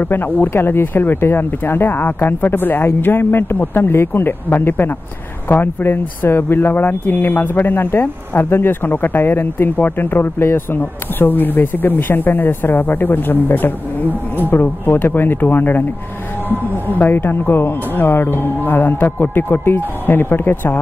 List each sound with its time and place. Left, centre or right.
0.0 s speech: left